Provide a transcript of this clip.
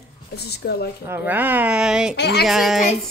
I just go like it. All right, you guys.